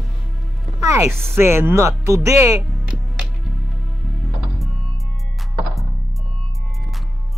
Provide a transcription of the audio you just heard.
I say not today.